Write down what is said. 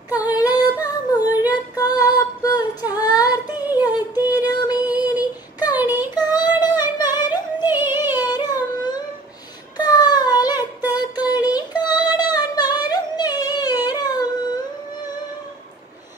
കളഭമുഴക്കാപ്പു ചാർത്തിയ തിരുമേനി കണി കാണാൻ വരും നേരം, കാലത്ത് കണി കാണാൻ വരും നേരം.